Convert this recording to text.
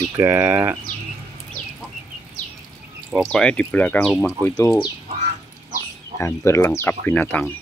Juga pokoknya di belakang rumahku itu hampir lengkap binatang.